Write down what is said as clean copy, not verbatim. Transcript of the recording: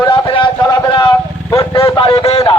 ঘোরাফেরা চলাফেরা করতে পারবে না।